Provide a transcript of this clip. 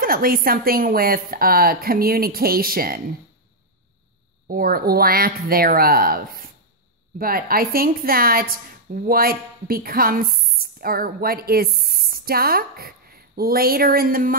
Definitely something with communication or lack thereof. But I think that what becomes or what is stuck later in the